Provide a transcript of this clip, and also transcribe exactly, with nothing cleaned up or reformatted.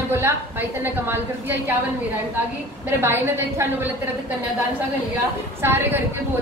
बोला भाई तन्ने कमाल कर दिया, इक्यावनवीं रैंक आ गई। मेरे भाई ने देखा, बोले तेरा तो कन्यादान सा लिया, सारे घर के बहुत।